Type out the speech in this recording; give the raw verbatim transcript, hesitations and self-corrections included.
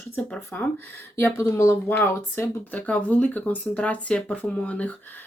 Що це парфам. Я подумала: вау, це буде така велика концентрація парфумованих.